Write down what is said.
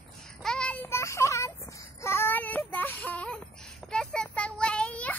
Hold the hands, hold the hands. This is the way you